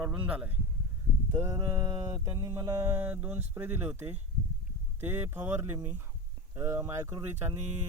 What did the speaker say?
Problem झाला आहे. तर त्यांनी मला दोन स्प्रे दिले होते, ते फवारले मी, मायक्रोरिच आणि.